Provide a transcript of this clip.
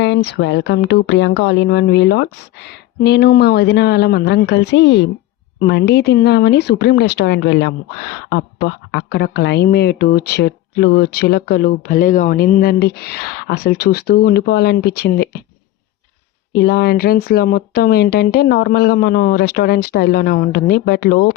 Friends, welcome to Priyanka all in one vlogs. నేను మా వదిన వాళ్ళం అందరం కలిసి మండీ తిందామని సుప్రీం రెస్టారెంట్ వెళ్ళాము. అబ్బా, అక్కడ క్లైమేటు, చెట్లు, చిలకలు భలేగా ఉనిందండి. అసలు చూస్తూ ఉండిపోవాలనిపించింది. ఇలా ఎంట్రన్స్లో మొత్తం ఏంటంటే నార్మల్గా మనం రెస్టారెంట్ స్టైల్లోనే ఉంటుంది. బట్ లోపల.